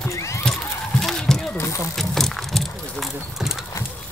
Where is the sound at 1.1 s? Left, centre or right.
Centre.